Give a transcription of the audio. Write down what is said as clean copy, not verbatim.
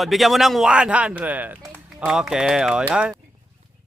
Bigyan mo ng 100. Okay, oh, yan.